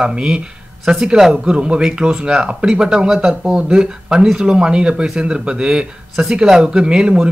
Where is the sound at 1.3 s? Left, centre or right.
Right.